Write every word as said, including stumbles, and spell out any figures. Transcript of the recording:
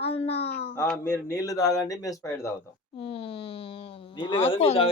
అవునా? ఆ, మీరు నీళ్లు తాగండి, మేము స్ప్రైట్ తాగుతాం. నీళ్ళు కదా మీరు.